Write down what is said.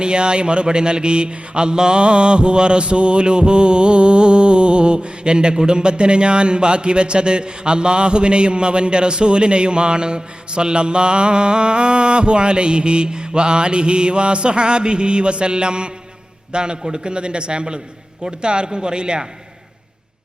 ായി മറുപടി നൽകി, അല്ലാഹു വറസൂലുഹു. എന്റെ കുടുംബത്തിന് ഞാൻ ബാക്കി വെച്ചത് അള്ളാഹുവിനെയും അവന്റെ റസൂലിനെയുമാണ്. സല്ലല്ലാഹു അലൈഹി വആലിഹി വസുഹാബിഹി വസല്ലം. ഇതാണ് കൊടുക്കുന്നതിന്റെ സാമ്പിൾ. കൊടുത്ത ആർക്കും കുറയില്ല.